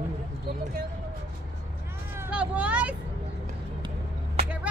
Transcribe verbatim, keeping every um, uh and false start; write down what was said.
Go, boys! Get ready.